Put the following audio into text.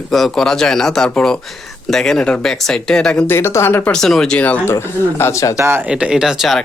করা যায় না, তারপরও দেখেন এটার ব্যাক সাইডটা, এটা কিন্তু, এটা তো 100% অরিজিনাল তো। আচ্ছা, তা এটা হচ্ছে।